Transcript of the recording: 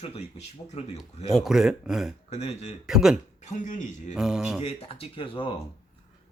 도 있고 15km도 있고 그래요. 어, 그래? 예. 근데 이제 평균. 평균이지. 어. 기계에 딱 찍혀서.